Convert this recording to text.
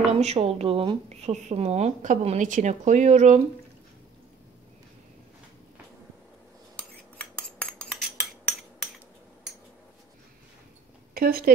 Hazırlamış olduğum sosumu kabımın içine koyuyorum. Köfte.